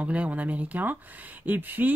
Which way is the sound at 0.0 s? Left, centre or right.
Right.